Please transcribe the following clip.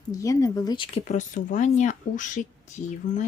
Є невеличке просування у шитті. В